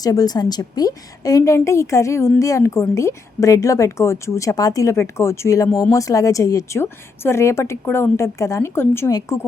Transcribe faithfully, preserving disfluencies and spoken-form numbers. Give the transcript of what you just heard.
Vegetables అని చెప్పి ఏంటంటే ఈ కర్రీ ఉంది అనుకోండి, బ్రెడ్లో పెట్టుకోవచ్చు, చపాతీలో పెట్టుకోవచ్చు, ఇలా మోమోస్ లాగా చేయొచ్చు. సో రేపటికి కూడా ఉంటుంది కదా అని కొంచెం ఎక్కువ.